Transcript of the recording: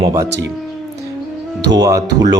বোমাবাজি, ধোঁয়া ধুলো।